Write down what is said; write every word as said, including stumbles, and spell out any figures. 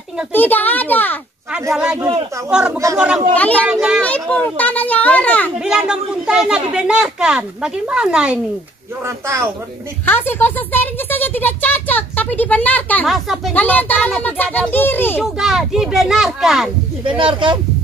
Tidak ada. Ada lagi orang bukan orang. Kalian menipu tanahnya orang. Bilang dong pun tanah dibenarkan. Bagaimana ini? Ya orang tahu. Hasil konsentrasinya saja tidak cocok, tapi dibenarkan. Masa kalian telah memaksakan diri juga dibenarkan. Dibenarkan.